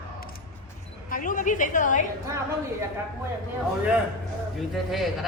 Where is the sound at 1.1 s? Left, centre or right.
Left.